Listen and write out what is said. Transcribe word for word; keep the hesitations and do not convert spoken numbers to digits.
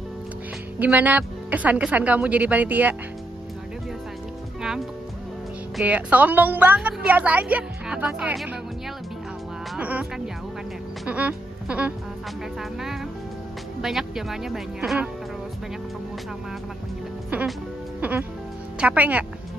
Gimana kesan-kesan kamu jadi panitia? Nggak ada, biasa aja. Ngantuk. Kayak sombong banget, biasa aja. Apa kayak Ngantuk soalnya bangunnya lebih awal, Mm-mm. terus kan jauh kan dari rumah. Mm-mm, mm-mm. Uh, sampai sana banyak jamaahnya banyak, Mm-mm. terus banyak ketemu sama teman-teman juga. Mm-mm, mm-mm. Capek nggak?